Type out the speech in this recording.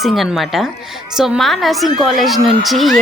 అనమాట. సో మా nursing college నుంచి.